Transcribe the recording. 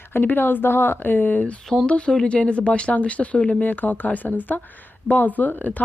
Hani biraz daha sonda söyleyeceğinizi başlangıçta söylemeye kalkarsanız da bazı